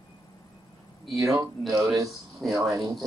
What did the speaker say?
You don't notice, anything.